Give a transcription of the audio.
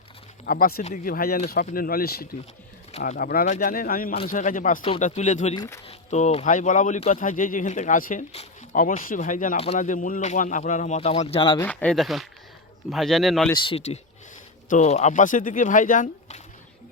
আব্বাস সিদ্দিকী ভাইজানের স্বপ্নের knowledge city. আর আপনারা জানেন আমি মানুষের কাছে বাস্তবটা তুলে ধরি। তো ভাই বলা বলি কথা, যে যেখান থেকে আছেন অবশ্যই ভাইজান আপনাদের মূল্যবান আপনারা মতামত জানাবেন। এই দেখুন ভাইজানের নলেজ সিটি। তো আব্বাস সিদ্দিকী ভাইজান।